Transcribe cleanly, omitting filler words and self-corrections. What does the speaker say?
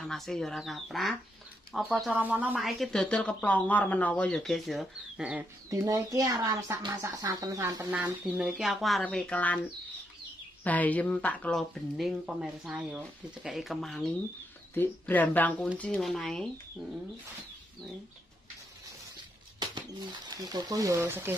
Panase ya ora kaprah. Apa cara mono mak iki dodol keplongor menawa ya, guys, ya. Heeh. Dina iki arep masak-masak santen-santenan. Dina iki aku arep iklan bayem tak kelo bening, pemirsa, yo. Dicekeki kemangi, di brambang kunci ngono ae. Heeh. Iki koko ya.